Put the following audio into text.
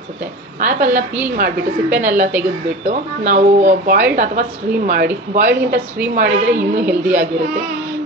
ಆ್ಯಪಲ್ನ peel ಮಾಡಿಬಿಟ್ಟು ಸಿಪ್ಪೆನೆಲ್ಲ ತೆಗೆದುಬಿಟ್ಟು ನಾವು ಬಾಯ್ಲ್ಡ್ ಅಥವಾ ಸ್ಟ್ರೀಮ್ ಮಾಡಿ, ಬಾಯ್ಲ್ಡ್ಗಿಂತ ಸ್ಟ್ರೀಮ್ ಮಾಡಿದರೆ ಇನ್ನೂ ಹೆಲ್ದಿಯಾಗಿರುತ್ತೆ.